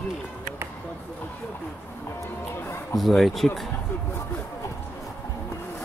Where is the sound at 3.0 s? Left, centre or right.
Centre.